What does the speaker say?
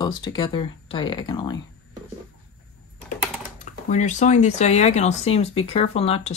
Those together diagonally. When you're sewing these diagonal seams, be careful not to